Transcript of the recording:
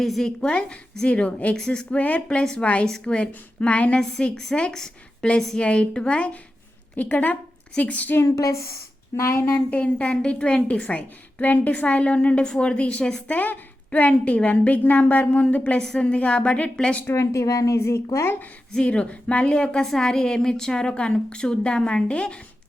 Is equal 0. X square plus y square minus 6x plus 8y. ఇక్కడ 16 plus 9 అంటే ఏంటండి? 25. 25లో నుండి 4 తీసేస్తే 21. బిగ్ నెంబర్ ముందు ప్లస్ ఉంది కాబట్టి plus 21 is equal 0. మళ్ళీ ఒకసారి ఏమి ఇచ్చారో చూద్దామండి.